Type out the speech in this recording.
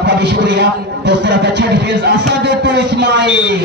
आपका भी शुक्रिया। तो उस तरफ अच्छा defence Asad to Ismail.